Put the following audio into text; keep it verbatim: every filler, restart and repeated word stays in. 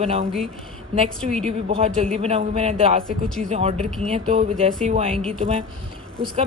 बनाऊंगी। Next video भी बहुत जल्दी बनाऊंगी। मैंने दराज से कुछ चीज़ें ऑर्डर की हैं, तो जैसे ही वो आएंगी तो मैं उसका।